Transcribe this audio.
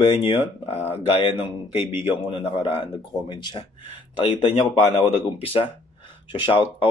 Niyo yun. Gaya ng kaibigan ko na nakaraan, nag-comment siya. Nakita niya kung paano ako nag-umpisa. So shout out.